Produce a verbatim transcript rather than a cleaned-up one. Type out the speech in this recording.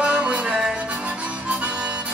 Mu nekk.